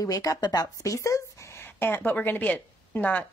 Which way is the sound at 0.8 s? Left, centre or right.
Left.